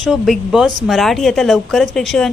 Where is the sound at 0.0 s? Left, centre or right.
Centre.